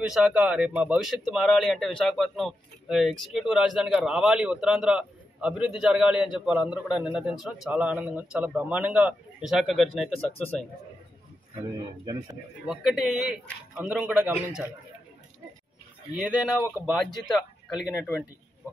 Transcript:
విశాఖ రేపు మా భవిష్యత్తు మారాలి అంటే విశాఖపట్నం ఎగ్జిక్యూటివ్ రాజధానిగా రావాలి, ఉత్తరాంధ్ర అభివృద్ధి జరగాలి అని చెప్పి వాళ్ళందరూ కూడా నినదించడం చాలా ఆనందంగా ఉంది. చాలా బ్రహ్మాండంగా విశాఖ గర్జన అయితే సక్సెస్ అయింది. ఒక్కటి అందరం కూడా గమనించాలి, ఏదైనా ఒక బాధ్యత కలిగినటువంటి